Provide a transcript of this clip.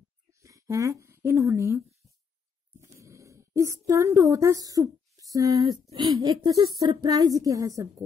है इन्होंने स्टंट होता है, एक तरह से सरप्राइज किया है सबको।